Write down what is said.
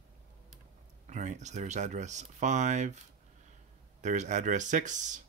All right, so there's address 5. There's address 6.